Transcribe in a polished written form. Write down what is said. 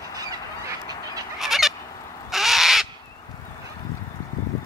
(no speech)